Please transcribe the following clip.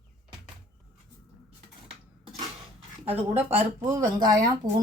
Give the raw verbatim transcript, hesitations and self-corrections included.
அது கூட பருப்பு, வெங்காயம், பூண்டு.